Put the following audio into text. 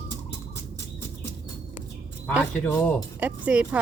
ปลาชะโด FC พอ